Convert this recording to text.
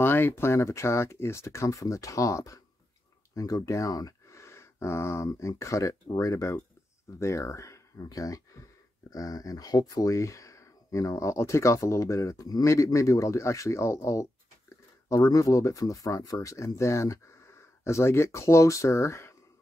My plan of attack is to come from the top and go down and cut it right about there, okay? And hopefully, you know, I'll take off a little bit of it. Maybe what I'll do, actually, I'll remove a little bit from the front first, and then as I get closer,